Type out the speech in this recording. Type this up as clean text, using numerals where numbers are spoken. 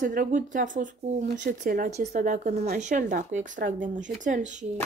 Drăguț, a fost cu mușețel acesta, dacă nu mă înșel, da, cu extract de mușețel și